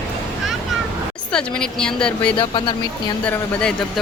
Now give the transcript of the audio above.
10 જ મિનિટની અંદર ભાઈ, 10-15 મિનિટની અંદર અમે બધા ધબધબ.